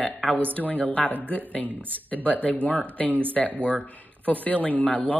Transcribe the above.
I was doing a lot of good things, but they weren't things that were fulfilling my